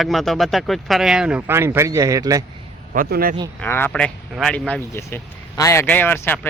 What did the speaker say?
માં તો બધા જ ફરે ને પાણી ભરી જાય એટલે હોતું નથી. હા, આપણે વાડીમાં આવી જશે. હા, ગયા વર્ષે આપણે.